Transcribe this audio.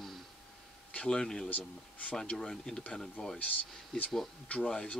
Colonialism, find your own independent voice, is what drives.